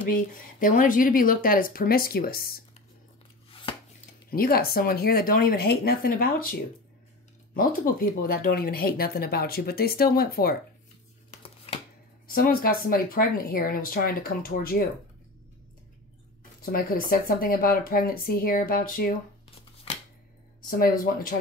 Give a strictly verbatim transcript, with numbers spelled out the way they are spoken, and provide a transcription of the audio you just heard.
Be, they wanted you to be looked at as promiscuous. And you got someone here that don't even hate nothing about you. Multiple people that don't even hate nothing about you, but they still went for it. Someone's got somebody pregnant here and it was trying to come towards you. Somebody could have said something about a pregnancy here about you. Somebody was wanting to try